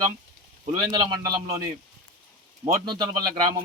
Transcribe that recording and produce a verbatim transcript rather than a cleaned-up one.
పులివెందుల మండలంలోని మోట్నూతనపల్లె గ్రామం.